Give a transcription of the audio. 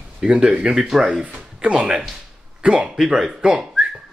You're going to do it. You're going to be brave. Come on then. Come on, be brave. Come on.